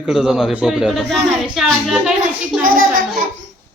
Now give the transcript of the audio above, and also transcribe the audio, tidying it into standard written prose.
इकडे जाणार आहे बापरे आता. जाणार आहे, शाळा बिळा काही नाही शिकणार मित्रांनो.